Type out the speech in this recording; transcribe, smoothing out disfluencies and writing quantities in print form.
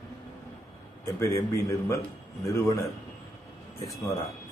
என் பேர் எம்பி நிர்மல், நிறுவனர் எக்ஸ்னோரா.